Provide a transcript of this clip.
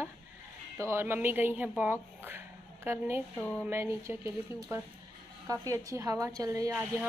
तो और मम्मी गई हैं वॉक करने, तो मैं नीचे अकेली थी। ऊपर काफ़ी अच्छी हवा चल रही है आज यहाँ।